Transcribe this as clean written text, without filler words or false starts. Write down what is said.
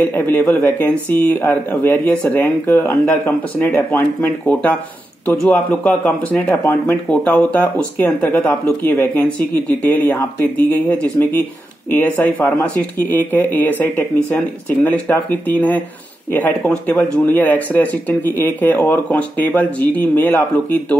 Available vacancy various rank under compassionate appointment quota. तो जो आप लोग का compassionate appointment quota होता है उसके अंतर्गत आप लोग की ये वैकेंसी की डिटेल यहाँ पे दी गई है, जिसमें कि एएसआई फार्मासिस्ट की एक है, ASI technician signal staff की 3 है, head constable junior x-ray assistant की 1 है और constable GD mail आप लोग की 2।